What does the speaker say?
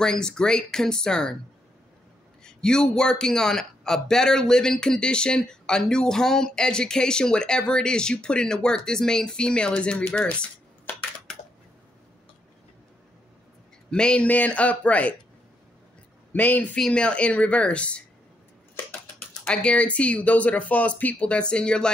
Brings great concern. You working on a better living condition, a new home, education, whatever it is you put in the work. This main female is in reverse. Main man upright. Main female in reverse. I guarantee you those are the false people that's in your life.